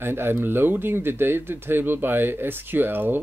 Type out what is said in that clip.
And I'm loading the data table by SQL.